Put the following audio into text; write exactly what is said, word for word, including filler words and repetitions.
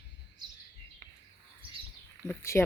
บักเขียบ.